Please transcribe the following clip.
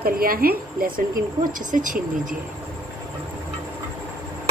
कलियां हैं लहसुन की, इनको अच्छे से छील लीजिए।